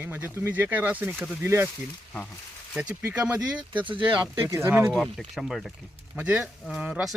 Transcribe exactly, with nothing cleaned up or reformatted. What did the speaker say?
म्हणजे तुम्ही जे काही रासायनिक खतं दिले असतील हां हां त्याची पिकामध्ये त्याचं जे अपटेक आहे त्याचे- हा, हो, जमिनीतून अपटेक शंभर टक्के. म्हणजे अं, रासायनिक.